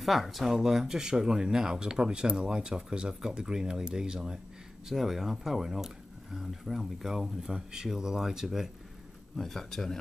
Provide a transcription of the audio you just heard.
In fact, I'll just show it running now, because I'll probably turn the light off because I've got the green LEDs on it. So there we are, powering up, and round we go. And if I shield the light a bit, well, in fact turn it